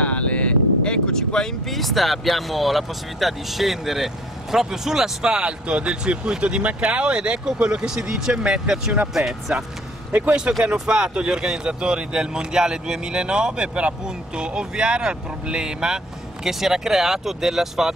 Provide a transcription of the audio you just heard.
Eccoci qua in pista, abbiamo la possibilità di scendere proprio sull'asfalto del circuito di Macao ed ecco quello che si dice metterci una pezza. È questo che hanno fatto gli organizzatori del Mondiale 2009 per appunto ovviare al problema che si era creato dell'asfalto.